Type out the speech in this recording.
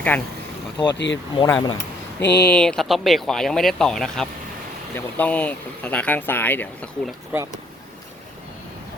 กันขอโทษที่โม้นานไปหน่อย นี่สต็อปเบรกขวายังไม่ได้ต่อนะครับ เดี๋ยวผมต้องสตาร์ทข้างซ้ายเดี๋ยวสักครู่นะครับ